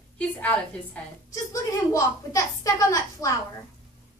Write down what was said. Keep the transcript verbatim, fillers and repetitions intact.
He's out of his head. Just look at him walk with that speck on that flower.